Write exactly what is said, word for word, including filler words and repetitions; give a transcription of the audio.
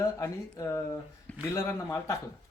आणि डीलरांना माल टाकला.